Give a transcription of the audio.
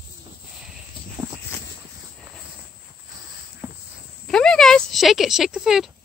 Come here, guys. Shake it. Shake the food.